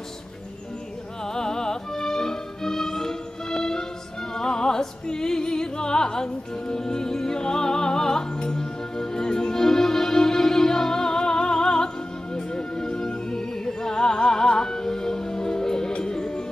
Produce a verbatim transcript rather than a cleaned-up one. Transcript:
Sospira, sospira anch'io, e mia quell'ira, quel.